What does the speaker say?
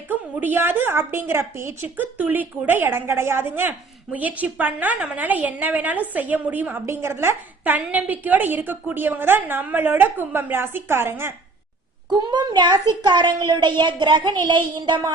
முடியாது அப்படிங்கிற பேச்சுக்கு துளி கூட இடம் கிடையாதுங்க. முயற்சி பண்ணா நம்மளால என்ன வேணாலும் செய்ய முடியும் அப்படிங்கறதுல தன்னம்பிக்கையோட இருக்கக்கூடியவங்க தான் நம்மளோட கும்பம் ராசிக்காரங்க. கும்பம் ராசிக்காரங்களுடைய கிரக நிலை இந்த